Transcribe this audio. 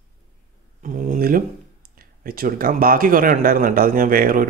മൂന്നിലും വെച്ച് കൊടുക്കാം. ബാക്കി കുറേ ഉണ്ടായിരുന്നു കേട്ടോ, അത് ഞാൻ വേറൊരു